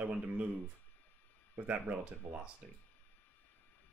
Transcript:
One to move with that relative velocity.